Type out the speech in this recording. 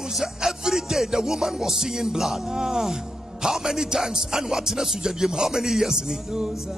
Every day the woman was seeing blood. How many times? And what? How many years? Ni?